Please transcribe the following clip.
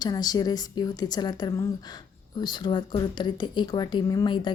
छान अशी रेसिपी होती. चला तर मग सुरुवात करू. तर इथे एक वाटी मी मैदा.